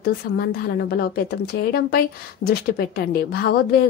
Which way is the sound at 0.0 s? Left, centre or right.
Left.